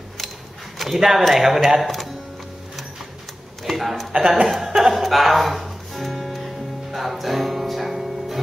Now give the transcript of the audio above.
อาทิตย์หน้าไปไหนครับคุณแอด ไม่ตาม อาจารย์ ตามใจของฉัน